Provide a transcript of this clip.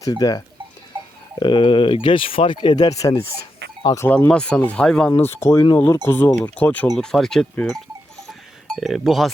Takdirde geç fark ederseniz, aklanmazsanız hayvanınız koyun olur, kuzu olur, koç olur, fark etmiyor. Bu